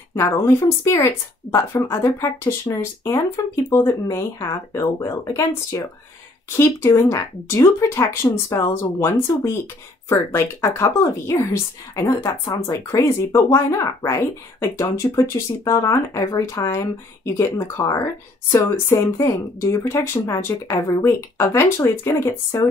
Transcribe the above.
Not only from spirits, but from other practitioners and from people that may have ill will against you. Keep doing that. Do protection spells once a week for like a couple of years. I know that that sounds like crazy, but why not, right? Like, don't you put your seatbelt on every time you get in the car? So same thing, do your protection magic every week. Eventually it's going to get so